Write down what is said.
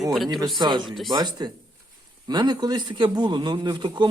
О, ніби сажею, Притрусив хтось. бачите? У мене колись таке було, ну не в такому.